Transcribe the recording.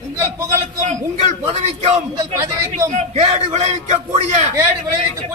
உங்கள் புகழுக்கும் உங்கள் பதவிக்கும் கேடு விளைவிக்கக்கூடிய.